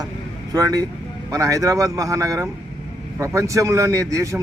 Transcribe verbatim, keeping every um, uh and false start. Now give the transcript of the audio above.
చూడండి, మన హైదరాబాద్ మహానగరం ప్రపంచంలోని దేశం.